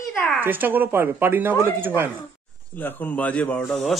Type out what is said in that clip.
চেষ্টা করো পারবে, পারি না বলে কিছু হয় না। এখন বাজে 12টা 10।